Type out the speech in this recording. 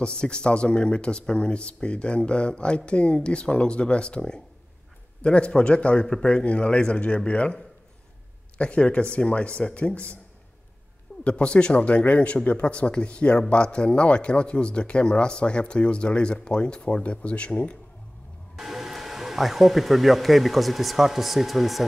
To 6000 millimeters per minute speed, and I think this one looks the best to me. The next project I will prepare in a LaserJBL, and here you can see my settings. The position of the engraving should be approximately here, but now I cannot use the camera, so I have to use the laser point for the positioning. I hope it will be okay because it is hard to see through this.